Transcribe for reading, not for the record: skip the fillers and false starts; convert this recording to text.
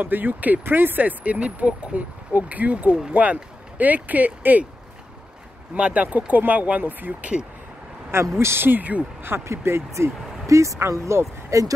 The UK, Princess Enibokun Ogiugo 1, aka Madam Kokoma 1 of UK. I'm wishing you happy birthday, peace and love. Enjoy.